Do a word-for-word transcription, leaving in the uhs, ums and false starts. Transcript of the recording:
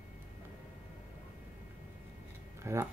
係啦。